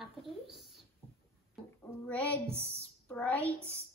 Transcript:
Apple juice. Red Sprite.